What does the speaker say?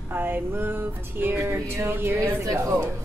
I moved here 2 years ago.